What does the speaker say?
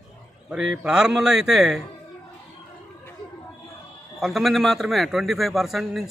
మరి ప్రారంభంలో అయితే కొంతమంది మాత్రమే 25% నుంచి.